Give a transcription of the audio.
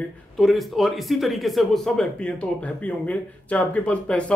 तो और इसी तरीके से वो सब हैप्पी हैं तो आप हैप्पी होंगे, चाहे आपके पास पैसा।